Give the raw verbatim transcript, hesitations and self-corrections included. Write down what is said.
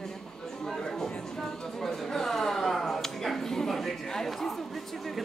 Айде ти се обличи, бе.